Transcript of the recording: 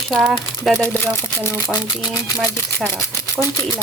Siya, dadagdagan ko siya ng konting magic sarap. Konti lang.